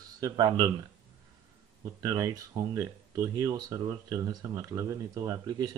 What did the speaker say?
से पैरेलल में उतने राइट्स होंगे तो ही वो सर्वर चलने से मतलब है, नहीं तो वो एप्लीकेशन।